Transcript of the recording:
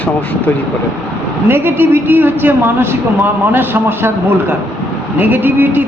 সমস্যা তৈরি করে? নেগেটিভিটি হচ্ছে মানসিক মনের সমস্যার মূল কারণ। নেগেটিভিটি।